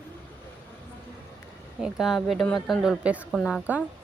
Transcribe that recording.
ఇక బెడ్ మొత్తం దులిపేసుకున్నాక.